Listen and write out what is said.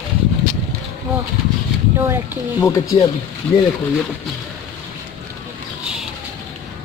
वो दो रखी है। वो कच्ची है अभी। ये देखो, ये पक्की है।